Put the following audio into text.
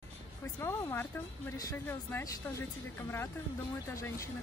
К 8 марта мы решили узнать, что жители Комрата думают о женщинах.